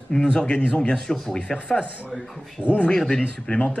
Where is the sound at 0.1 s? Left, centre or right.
Centre.